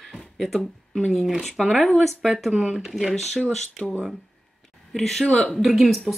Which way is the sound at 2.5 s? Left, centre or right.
Centre.